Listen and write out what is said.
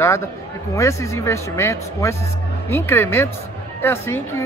E com esses investimentos, com esses incrementos, é assim que